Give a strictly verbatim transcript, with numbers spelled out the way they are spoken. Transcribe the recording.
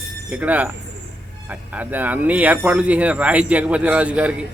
ఇక్కడ అ- అ- అన్ని ఏర్పాట్లు చేసిన రాయి జగపతిరాజు గారికి.